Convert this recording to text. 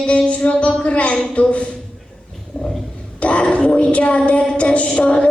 Jeden śrubokrętów. Tak, mój dziadek też to.